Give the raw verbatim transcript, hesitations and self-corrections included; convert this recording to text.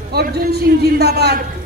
অর্জুন সিং জিন্দাবাদ।